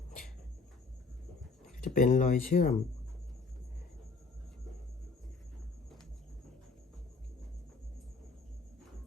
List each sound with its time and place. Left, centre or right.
1.8 s speech: left